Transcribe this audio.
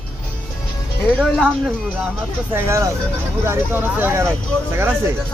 এটা হইলে আমনে বুঝা, আমার তো সেগার আছে, আমার গাড়ি তো অনেক সেগার আছে। সেগার আছে?